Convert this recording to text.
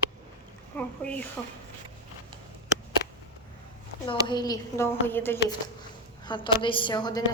О, поїхав. Довгий ліфт, довго їде ліфт. А то десь година.